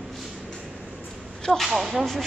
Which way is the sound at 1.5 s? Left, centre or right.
Centre.